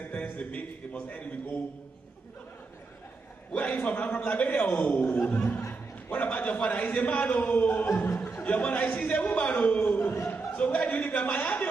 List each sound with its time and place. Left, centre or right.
0.0 s a man's voice: left
3.5 s a man's voice: left
9.9 s speech: left
10.2 s a man's voice: left